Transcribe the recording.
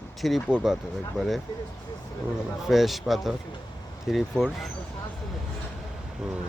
3-4 পাথর, একবারে ফ্রেশ পাথর, 3-4।